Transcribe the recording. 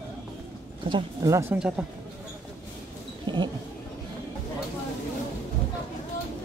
가자, 일로 와, 손 잡아.